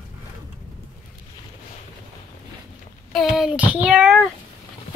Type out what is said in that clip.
And here.